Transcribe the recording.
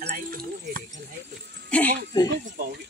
Alai tu hei de, alai tu. Ko kum bau.